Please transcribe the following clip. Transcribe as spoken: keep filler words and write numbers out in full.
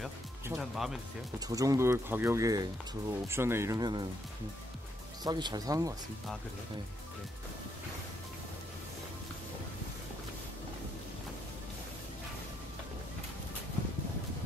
괜찮 마음에 드세요? 저 정도의 가격에 저 옵션에 이르면은 싸게 잘 사는 것 같습니다. 아, 그래요? 네. 네.